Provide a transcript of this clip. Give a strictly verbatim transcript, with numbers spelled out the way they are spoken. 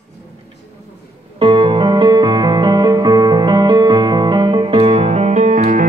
(no speech)